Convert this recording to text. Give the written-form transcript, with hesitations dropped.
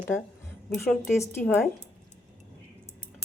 এটা ভীষণ টেস্টি হয়।